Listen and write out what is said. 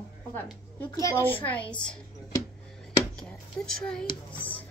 Okay. Get the trays. Get the trays.